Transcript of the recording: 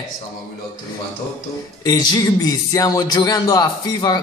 Siamo Aquilotto 98 e GB, stiamo giocando a FIFA.